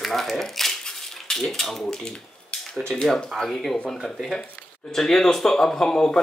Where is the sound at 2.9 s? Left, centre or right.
Centre.